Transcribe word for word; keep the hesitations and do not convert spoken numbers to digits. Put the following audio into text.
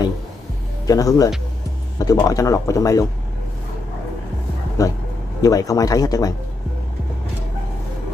Cho nó hướng lên và tôi bỏ cho nó lọt vào trong đây luôn. Rồi, như vậy không ai thấy hết các bạn.